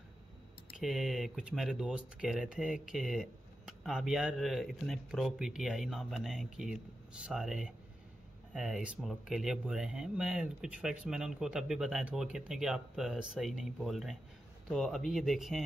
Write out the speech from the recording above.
कि कुछ मेरे दोस्त कह रहे थे कि आप यार इतने प्रो पीटीआई ना बने कि सारे इस मुल्क के लिए बुरे हैं। मैं कुछ फैक्ट्स मैंने उनको तब भी बताए तो वो कहते हैं कि आप सही नहीं बोल रहे हैं। तो अभी ये देखें।